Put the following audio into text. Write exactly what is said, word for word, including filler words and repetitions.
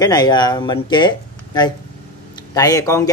Cái này là mình chế đây, tại vì con.